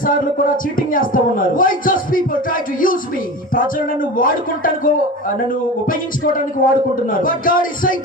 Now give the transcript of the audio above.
సార్లు కూడా చీటింగ్ చేస్తా ఉన్నారు. Why just people try to use me? ప్రజలు నన్ను వాడుకుంటానికి, నన్ను ఉపయోగించుకోవడానికి వాడుకుంటున్నారు. But God is saying.